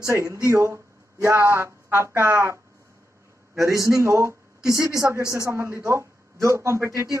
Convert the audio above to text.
से हिंदी हो या आपका रीजनिंग हो, किसी भी सब्जेक्ट से संबंधित हो, जो कॉम्पिटेटिव।